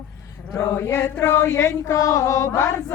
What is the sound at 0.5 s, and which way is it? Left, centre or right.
Chant, left.